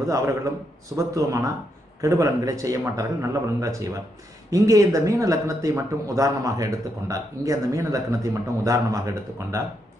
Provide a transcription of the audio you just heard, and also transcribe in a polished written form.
அவர்களும் சுபத்துவமான கெடுபலன்களை செய்ய மாட்டார்கள், நல்ல பலன்களை செய்வார். இங்கே இந்த மீன லக்னத்தை மட்டும் உதாரணமாக எடுத்துக்கொண்டால், இங்கே அந்த மீன லக்னத்தை மட்டும் உதாரணமாக எடுத்துக்கொண்டால்,